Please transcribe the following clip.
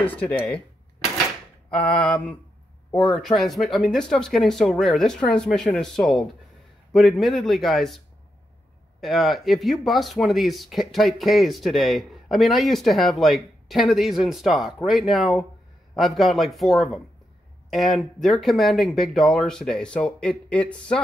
Today, or transmit. I mean, this stuff's getting so rare. This transmission is sold, but admittedly, guys, if you bust one of these Type Ks today, I mean, I used to have like 10 of these in stock. Right now, I've got like 4 of them, and they're commanding big dollars today. So it sucks.